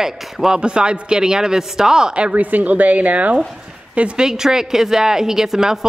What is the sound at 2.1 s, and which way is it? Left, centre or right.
Speech, right.